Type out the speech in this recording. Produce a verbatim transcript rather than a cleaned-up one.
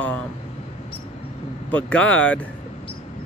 Um, but God.